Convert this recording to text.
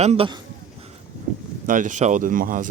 Далі ще один магазин.